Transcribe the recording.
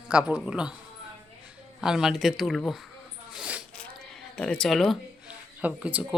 কাপড়গুলো আলমারিতে তুলবো। তাহলে চলো সব কিছু।